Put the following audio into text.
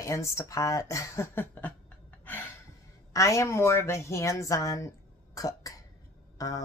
Instapot. I am more of a hands-on cook.